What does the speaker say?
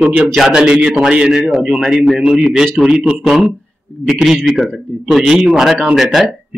क्योंकि अब ज्यादा ले लिए तो हमारी जो हमारी मेमोरी वेस्ट हो रही है तो उसको हम डिक्रीज भी कर सकते हैं। तो यही हमारा काम रहता है।